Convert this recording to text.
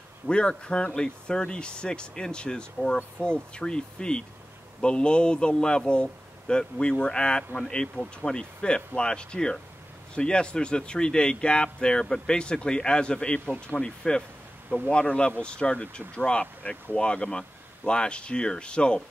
We are currently 36 inches or a full 3 feet below the level that we were at on April 25th last year. So yes, there's a 3-day gap there, but basically as of April 25th, the water level started to drop at Kewagama last year. So